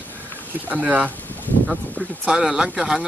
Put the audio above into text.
Mich an der ganzen Küchenzeile lang gehangelt.